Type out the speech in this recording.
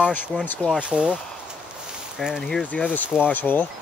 One squash hole, and here's the other squash hole.